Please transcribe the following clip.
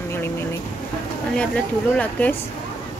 Milih-milih. Lihat-lihat dulu lah guys.